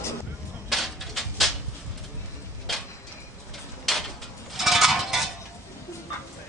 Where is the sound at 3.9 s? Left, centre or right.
Centre.